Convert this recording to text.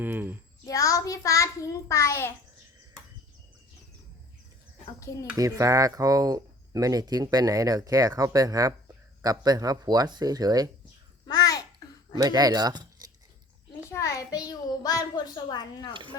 เดี๋ยวพี่ฟ้าทิ้งไป เอาแค่นี้ พี่ฟ้าเขาไม่ได้ทิ้งไปไหนหรอกแค่เขาไปหากลับไปหาผัวเฉย ไม่ ๆไม่ใช่เหรอ ไม่ใช่ไปอยู่บ้านพลสวรรค์เนาะ